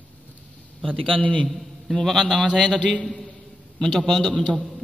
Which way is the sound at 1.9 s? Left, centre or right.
Centre.